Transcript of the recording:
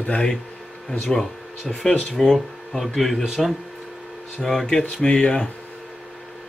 Day as well. So first of all, I'll glue this on. So I get me.